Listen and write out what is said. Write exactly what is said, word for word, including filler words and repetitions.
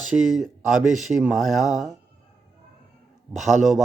আবেশী মায়া, ভালোবাসা।